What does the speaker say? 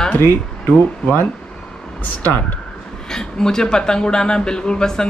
3 2 1 start. मुझे पतंग उड़ाना बिल्कुल पसंद।